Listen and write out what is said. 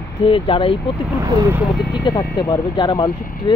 যারা এই প্রতিকূল পরিবেশের মধ্যে টিকে থাকতে পারবে, যারা মানসিক।